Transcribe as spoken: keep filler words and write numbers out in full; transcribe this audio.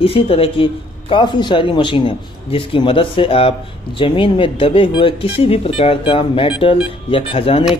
इसी तरह की काफ़ी सारी मशीनें जिसकी मदद से आप ज़मीन में दबे हुए किसी भी प्रकार का मेटल या खजाने।